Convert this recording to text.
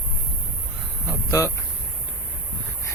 Hatta.